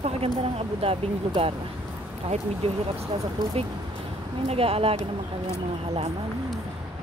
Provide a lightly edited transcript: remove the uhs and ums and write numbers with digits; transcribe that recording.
Napakaganda ng Abu Dhabi lugar. Kahit medyo hirap sila sa tubig, may nag-aalaga naman kanilang mga halaman.